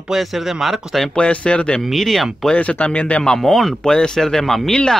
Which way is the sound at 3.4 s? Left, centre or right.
Centre.